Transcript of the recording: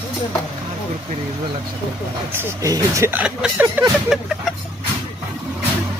20 lakh.